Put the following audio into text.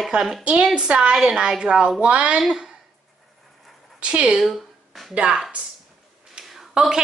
I come inside and I draw 1, 2 dots. Okay.